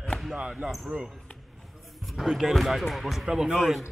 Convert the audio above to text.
Nah, for real. Good game tonight. Was a fellow friend.